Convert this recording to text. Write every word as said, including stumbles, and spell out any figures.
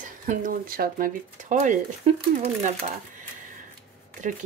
Nun schaut mal, wie toll. Wunderbar. Drücke